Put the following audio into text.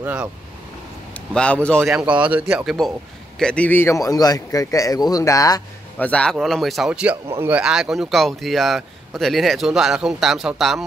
Và vừa rồi thì em có giới thiệu cái bộ kệ tivi cho mọi người, cái kệ gỗ hương đá, và giá của nó là 16 triệu. Mọi người ai có nhu cầu thì có thể liên hệ số điện thoại là 0868.